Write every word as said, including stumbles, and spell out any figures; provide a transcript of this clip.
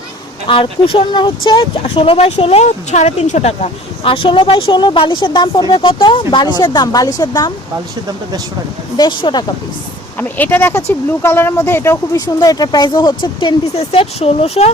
আর cushion হচ্ছে ষোলো by ষোলো সাড়ে তিনশো টাকা। আর ষোলো বাই ষোলো বালিশের দাম পড়বে কত? বালিশের দাম বালিশের দাম বালিশের দামটা দেড়শো টাকা। দেড়শো টাকা পিস। আমি এটা দেখাচ্ছি ব্লু কালারের মধ্যে, এটাও খুবই সুন্দর। এটার প্রাইসও হচ্ছে টেন পিসের সেট ষোলোশো।